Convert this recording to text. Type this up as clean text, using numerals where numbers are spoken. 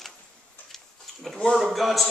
But the Word of God says,